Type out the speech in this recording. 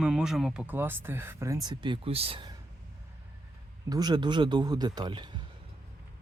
Ми можемо покласти, в принципі, якусь дуже-дуже довгу деталь.